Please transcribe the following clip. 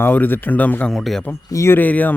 ആ ഒരു ഇതിട്ടുണ്ട് നമുക്ക് അങ്ങോട്ട് ചെയ്യാം. അപ്പം ഈ ഒരു ഏരിയ.